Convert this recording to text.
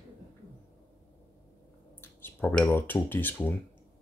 It's probably about 2 teaspoons.